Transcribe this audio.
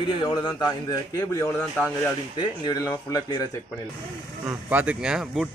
Video எவ்வளோ தான் இந்த கேபிள் எவ்வளோ தான் தாங்குது அப்படின்ட்டு இந்த வீடியோ நம்ம ஃபுல்லாக கிளியராக செக் பண்ணிடலாம். பார்த்துக்குங்க, பூட்.